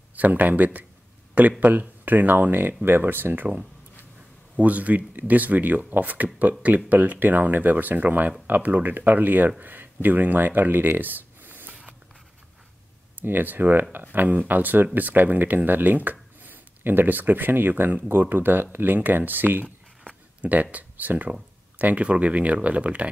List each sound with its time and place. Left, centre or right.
0.1 s speech: right
4.6 s speech: right
13.2 s speech: right
20.7 s speech: right